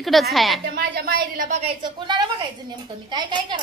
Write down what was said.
इकडंच आहे. आता माझ्या मायरीला बघायचं, कोणाला बघायचं नेमकं मी काय काय करायचं?